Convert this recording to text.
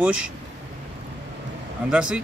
Bush. Andasi.